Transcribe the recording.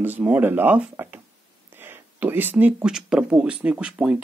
Model of atom. तो इसने कुछ पॉइंट्स।